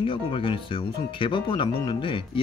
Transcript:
신기한 거 발견했어요. 우선 개밥은 안 먹는데 이